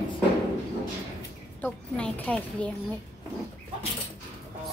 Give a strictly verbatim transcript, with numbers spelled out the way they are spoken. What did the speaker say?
ตกในไข่เลี้ยงเลย